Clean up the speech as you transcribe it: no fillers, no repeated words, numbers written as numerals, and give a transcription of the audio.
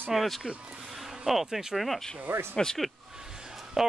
Oh, that's good. Oh, thanks very much. No worries. That's good. All